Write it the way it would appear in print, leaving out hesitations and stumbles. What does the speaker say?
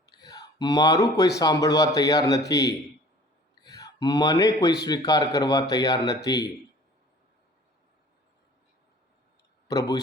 મારું કોઈ સાંભળવા તૈયાર નથી, મને કોઈ સ્વીકાર કરવા તૈયાર નથી. પ્રભુ.